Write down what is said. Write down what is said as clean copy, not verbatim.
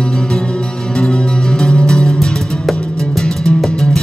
(no speech)